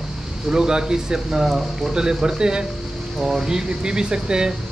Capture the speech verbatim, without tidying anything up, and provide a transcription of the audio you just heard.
तो लोग आके इससे अपना बोतलें भरते हैं और ये भी पी भी सकते हैं।